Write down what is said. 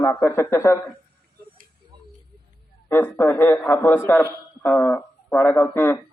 आकर्षक चषक हा पुरस्कार वाडागावचे.